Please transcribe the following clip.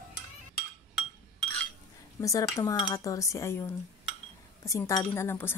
Masarap to mga katorse, ayun. Pasintabi na lang po sa